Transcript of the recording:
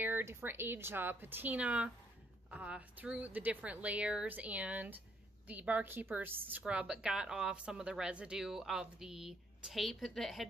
Different age patina through the different layers, and the Bar Keepers scrub got off some of the residue of the tape that had